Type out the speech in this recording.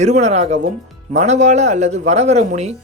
நிறுவனராகவும், மணவாள அல்லது வரவரமுனி